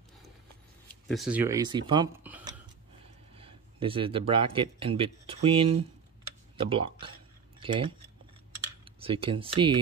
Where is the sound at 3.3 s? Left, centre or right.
Centre.